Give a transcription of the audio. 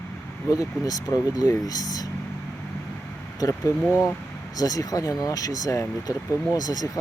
Велику несправедливість, терпимо зазіхання на наші землі, терпимо зазіхання.